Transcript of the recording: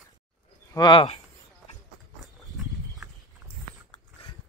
वाह।